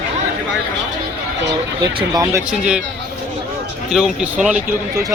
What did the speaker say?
তো দেখছেন দাম, দেখছেন যে কীরকম কি সোনালি কীরকম চলছে।